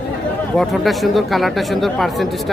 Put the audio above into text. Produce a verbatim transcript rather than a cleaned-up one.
গঠনটা সুন্দর, কালারটা সুন্দর, পার্সেন্টেজটা।